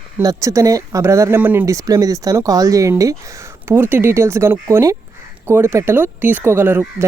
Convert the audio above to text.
నచ్చితేనే ఆ brother number నేను డిస్ప్లే మీద ఇస్తాను, కాల్ చేయండి. పూర్తి డీటెయిల్స్ కనుక్కొని కోడి పెట్టెలు తీసుకోగలరు.